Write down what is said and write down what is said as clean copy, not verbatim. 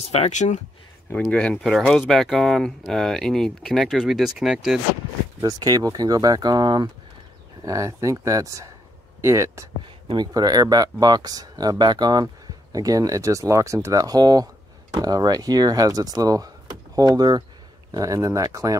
Satisfaction. And we can go ahead and put our hose back on. Any connectors we disconnected, this cable can go back on. I think that's it. Then we can put our air box back on. Again, it just locks into that hole. Right here has its little holder, and then that clamp.